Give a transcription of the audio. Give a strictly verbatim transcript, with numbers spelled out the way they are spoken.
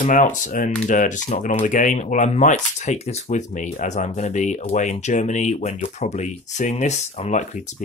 Them out and uh, just not get on with the game. Well, I might take this with me as I'm gonna be away in Germany when you're probably seeing this. I'm likely to be.